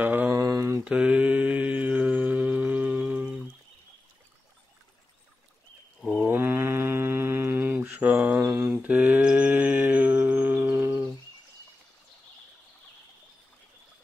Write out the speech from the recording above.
Shanti. Om Shanti.